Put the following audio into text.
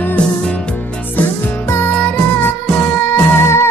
Sambarang.